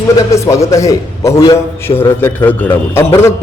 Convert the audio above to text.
मध्ये आपले स्वागत आहे. पाहूया शहरातल्या ठळक घडामोडी. अंबरनाथ.